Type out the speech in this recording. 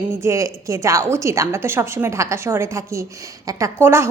নিজেকে যাওয়া উচিত। আমরা তো সবসময় ঢাকা শহরে থাকি, একটা কোলাহল।